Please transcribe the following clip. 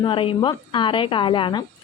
എന്ന് പറയുമ്പോൾ 6:15.